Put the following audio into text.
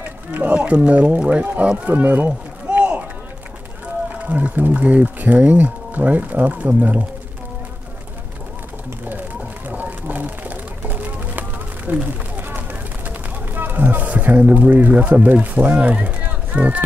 Up the middle, right up the middle. Way to go, Gabe King. Right up the middle. That's the kind of breeze. That's a big flag. So it's